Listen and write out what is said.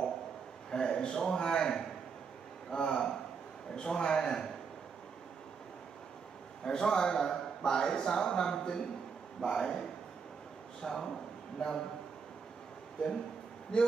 Hệ số 2. Hệ số 2 này. Hệ số 2 là 7 6 5 9 7 6 5 9. Như